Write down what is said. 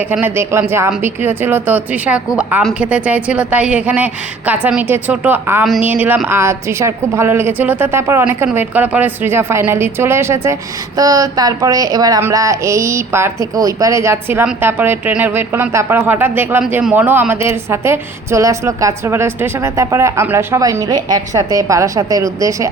এখানে দেখলাম যে আম বিক্রি হচ্ছিলো, তো তৃষা খুব আম খেতে চাইছিল, তাই এখানে কাঁচা মিঠে ছোটো আম নিয়ে নিলাম। আর তৃষার খুব ভালো লেগেছিলো। তো তারপর অনেকক্ষণ ওয়েট করার পরে সৃজা ফাইনালি চলে এসেছে। তো তারপরে এবার আমরা এই পার থেকে ওই পারে যাচ্ছিলাম, তারপরে ট্রেনের ওয়েট করলাম। তারপরে হঠাৎ দেখলাম যে মনও আমাদের সাথে চলে আসলো কাঁচরাপাড়া স্টেশনে। তারপরে আমরা সবাই মিলে একসাথে বারাসাতের উদ্দেশ্যে।